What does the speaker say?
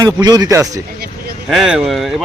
পুজোও দিতে আসছে। হ্যাঁ, এবার।